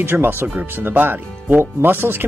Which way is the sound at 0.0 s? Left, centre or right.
Right.